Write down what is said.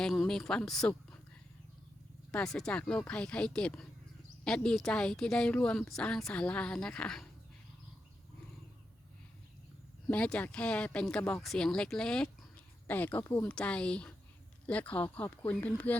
งมีความสุข ปราศจากโรคภัยไข้เจ็บ แอดดีใจที่ได้ร่วมสร้างศาลานะคะ แม้จะแค่เป็นกระบอกเสียงเล็กๆ แต่ก็ภูมิใจ และขอขอบคุณเพื่อนๆ